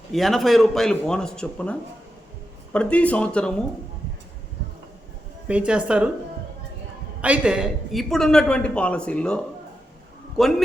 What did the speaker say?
80 రూపాయలు బోనస్ చొప్పున ప్రతి సంవత్సరము పే చేస్తారు. అయితే ఇప్పుడున్నటువంటి పాలసీల్లో కొన్ని